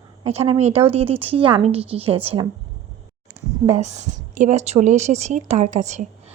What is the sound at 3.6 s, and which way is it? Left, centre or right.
A woman's voice, right.